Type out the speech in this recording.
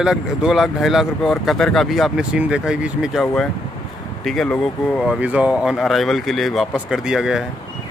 2 लाख 2.5 लाख रुपए। और कतर का भी आपने सीन देखा ही बीच में क्या हुआ है, ठीक है। लोगों को visa on arrival के लिए वापस कर दिया गया है।